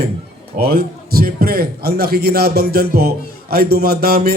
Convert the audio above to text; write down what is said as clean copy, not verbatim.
O, siyempre, ang nakikinabang dyan po ay dumadami.